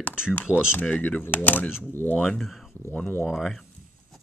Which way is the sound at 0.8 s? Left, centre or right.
Left.